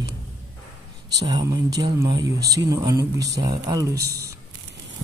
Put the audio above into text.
Saha man jalma yuhsinu anu bisa alus.